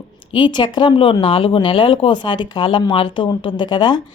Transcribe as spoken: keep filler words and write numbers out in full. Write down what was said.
ఈ చక్రంలో నాలుగు నెలలకోసారి కాలం మారుతూ ఉంటుంది కదా.